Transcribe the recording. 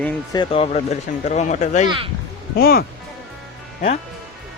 લિંગ છે, તો આપણે દર્શન કરવા માટે જઈએ. હું હે.